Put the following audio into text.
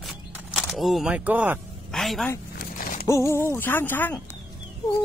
โอ้ my god ไปไป โอ้โหช้างช้าง